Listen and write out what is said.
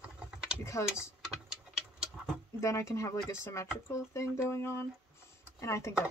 because then I can have like a symmetrical thing going on, and I think that